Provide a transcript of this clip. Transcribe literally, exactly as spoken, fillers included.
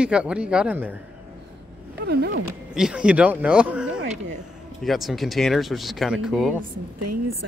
You got, what do you got in there? I don't know. You, you don't know? I have no idea. You got some containers, which is kind of cool. Some things.